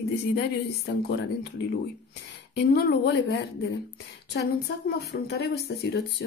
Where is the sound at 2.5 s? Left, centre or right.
Left.